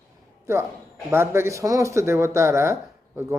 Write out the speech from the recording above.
তো বাদ বাকি সমস্ত দেবতারা ওই।